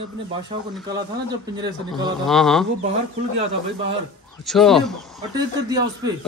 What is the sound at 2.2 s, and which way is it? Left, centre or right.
Speech, centre.